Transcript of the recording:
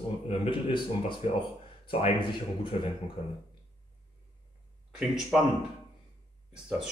Mittel ist und was wir auch zur Eigensicherung gut verwenden können. Klingt spannend. Ist das